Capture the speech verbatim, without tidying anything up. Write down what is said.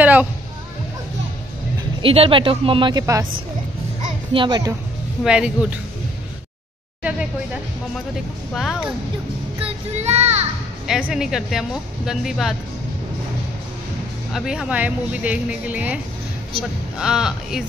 इधर आओ, इधर बैठो मम्मा के पास, यहाँ बैठो। Very good. इधर देखो, इधर मम्मा को देखो। वाओ, ऐसे नहीं करते अम्मो, गंदी बात। अभी हम आए मूवी देखने के लिए। बट, आ, इस।